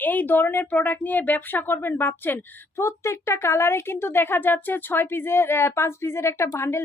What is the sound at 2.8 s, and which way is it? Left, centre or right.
Speech, left.